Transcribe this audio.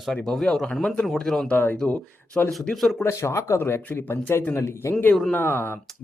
ಸಾರಿ, ಭವ್ಯ ಅವರು ಹನುಮಂತನ ಹೊಡೆದಿರುವಂಥ ಇದು. ಸೊ ಅಲ್ಲಿ ಸುದೀಪ್ ಸರ್ ಕೂಡ ಶಾಕ್ ಆದರು ಆ್ಯಕ್ಚುಲಿ ಪಂಚಾಯತಿನಲ್ಲಿ, ಹೆಂಗೆ ಇವ್ರನ್ನ.